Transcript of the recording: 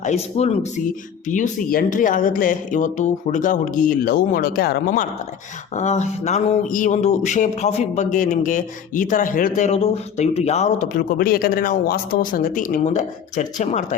High school ಮುಗಿಸಿ PUC entry ಆಗತ್ಲೇ ಇವತ್ತು ಹುಡುಗ ಹುಡುಗಿ ಲವ್ ಮಾಡೋಕ್ಕೆ ಆರಂಭ ಮಾಡ್ತಾರೆ. ನಾನು ಈ ಒಂದು ವಿಷಯ ಟಾಪಿಕ್ ಬಗ್ಗೆ ನಿಮಗೆ ಈ ಥರ ಹೇಳ್ತಾ ಇರೋದು ದಯವಿಟ್ಟು ಯಾರೂ ತಪ್ಪು ತಿಳ್ಕೊಬೇಡಿ, ಯಾಕಂದರೆ ನಾವು ವಾಸ್ತವ ಸಂಗತಿ ನಿಮ್ಮ ಮುಂದೆ ಚರ್ಚೆ ಮಾಡ್ತಾ.